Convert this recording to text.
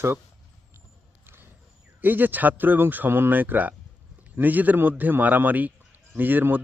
এই যে ছাত্র এবং সমন্বয়করা নিজেদের মধ্যে মারামারি, নিজেদের মধ্যে।